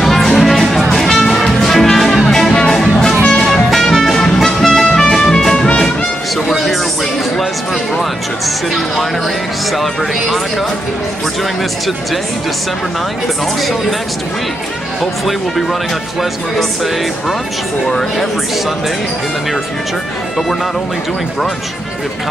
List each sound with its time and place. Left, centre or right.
0.0 s music: centre
3.7 s music: centre
8.0 s music: centre
13.6 s speech: centre
15.0 s speech: centre